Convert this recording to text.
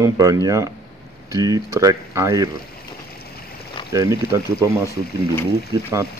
Banyak di trek air. Ya, ini kita coba masukin dulu, kita